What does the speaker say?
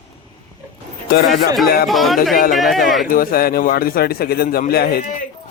तर आज आपल्या पवनदाच्या लग्नाचा वाढदिवस आहे आणि वाढदिवसासाठी सगळेजण जमले आहेत.